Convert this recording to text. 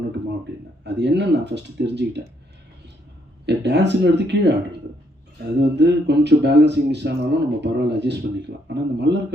பண்ணட்டுமா அப்படின்னு. அது என்ன நான் ஃபஸ்ட்டு தெரிஞ்சுக்கிட்டேன். டான்ஸுன்னு எடுத்து கீழே ஆடுறது, அது வந்து கொஞ்சம் பேலன்சிங் மிஸ் ஆனாலும் நம்ம பரவாயில்ல, அட்ஜஸ்ட் பண்ணிக்கலாம். ஆனால் அந்த மல்லர்.